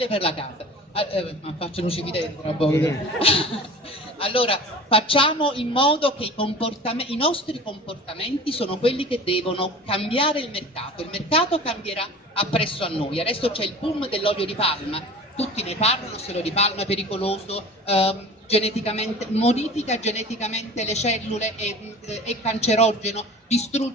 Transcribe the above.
Per la casa. Ma faccio un cimitero tra poco. Allora, facciamo in modo che i nostri comportamenti sono quelli che devono cambiare il mercato. Il mercato cambierà appresso a noi. Adesso c'è il boom dell'olio di palma, tutti ne parlano, se l'olio di palma è pericoloso, geneticamente, modifica geneticamente le cellule, è cancerogeno, distrugge.